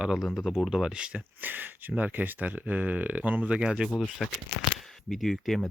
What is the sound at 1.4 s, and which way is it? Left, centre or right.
Speech, right.